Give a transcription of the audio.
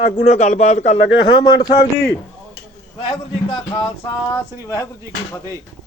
آگو نال گل بات کرن لگے ہاں۔ منڈ صاحب جی۔ واہگرو جی کا خالصہ، سری واہگرو جی کی فتح۔